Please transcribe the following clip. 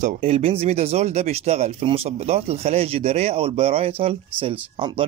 البنزيميدازول ده بيشتغل في المثبطات للخلايا الجداريه أو ال parietal cells عن طريق.